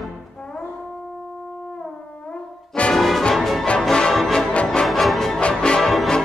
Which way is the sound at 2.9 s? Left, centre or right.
Centre.